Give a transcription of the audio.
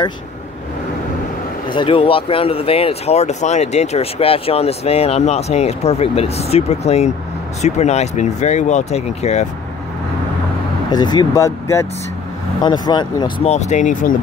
As I do a walk around to the van, it's hard to find a dent or a scratch on this van. I'm not saying it's perfect, but it's super clean, super nice, been very well taken care of. There's a few bug guts on the front, you know, small staining from the